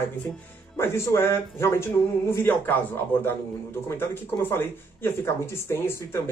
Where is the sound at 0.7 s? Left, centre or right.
Left.